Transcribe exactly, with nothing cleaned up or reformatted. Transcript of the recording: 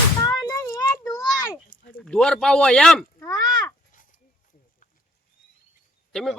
દોર પાવો એમ? હા. તમે.